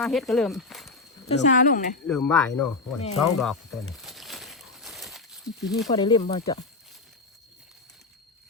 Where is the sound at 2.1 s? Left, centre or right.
Centre.